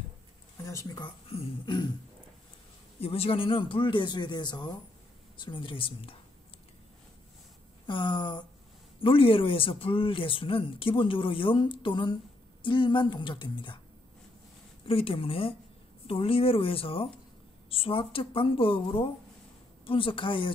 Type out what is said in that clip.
안녕하십니까. 이번 시간에는 불대수에 대해서 설명드리겠습니다. 논리회로에서 불대수는 기본적으로 0 또는 1만 동작됩니다. 그렇기 때문에 논리회로에서 수학적 방법으로 분석하여